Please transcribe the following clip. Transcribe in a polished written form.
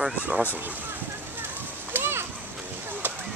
It's awesome.